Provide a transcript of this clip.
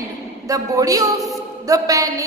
The body of the penis.